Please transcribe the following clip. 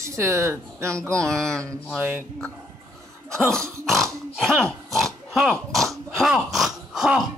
To them going like, huh, huh, huh, huh, huh.